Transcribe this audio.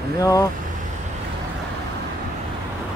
안녕.